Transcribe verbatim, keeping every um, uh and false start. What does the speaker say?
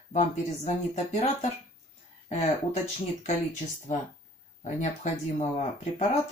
Вам перезвонит оператор, э, уточнит количество необходимого препарата.